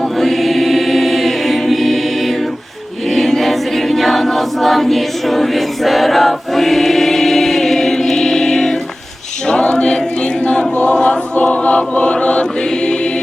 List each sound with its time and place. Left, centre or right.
0.2 s choir: centre
3.1 s a capella: centre
9.5 s choir: left
10.4 s chant: left
11.3 s choir: left